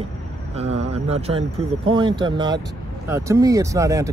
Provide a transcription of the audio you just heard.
I'm not trying to prove a point. I'm not, to me, it's not anti.